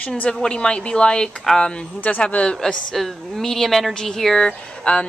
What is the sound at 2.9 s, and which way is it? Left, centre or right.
Speech, centre.